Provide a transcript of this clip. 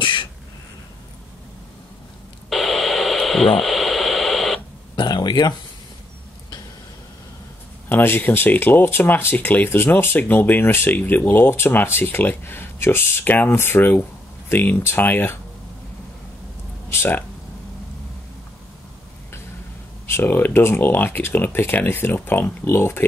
Right, there we go. And as you can see, it'll automatically, if there's no signal being received, it will automatically just scan through the entire set. So it doesn't look like it's going to pick anything up on low